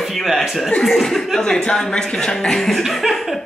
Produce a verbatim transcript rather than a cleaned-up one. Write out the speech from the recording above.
Few accents. That was like Italian, Mexican, Chinese.